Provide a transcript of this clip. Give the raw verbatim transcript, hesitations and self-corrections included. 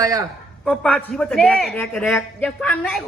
อะไรอ่ะ ก็ป้าชี้ว่าจะแดกจะแดกจะแดก อย่าฟังนะไอ้